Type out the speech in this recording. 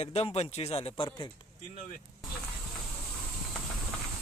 एकदम 25 आले, परफेक्ट. 3 90.